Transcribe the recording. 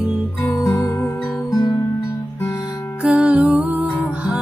Keluhan.